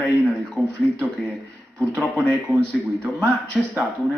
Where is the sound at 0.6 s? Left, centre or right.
Right.